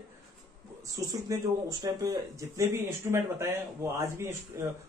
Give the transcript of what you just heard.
सुश्रुत ने जो उस टाइम पे जितने भी इंस्ट्रूमेंट बताए हैं वो आज भी।